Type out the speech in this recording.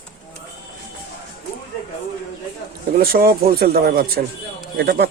এগুলো সব হোলসেল দামে পাচ্ছেন। এটা।